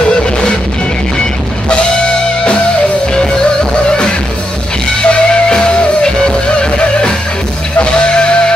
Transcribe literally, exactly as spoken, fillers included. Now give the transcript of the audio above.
(no speech)